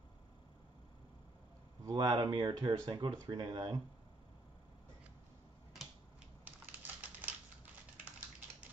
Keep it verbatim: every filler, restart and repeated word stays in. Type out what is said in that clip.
Vladimir Tarasenko to three ninety-nine.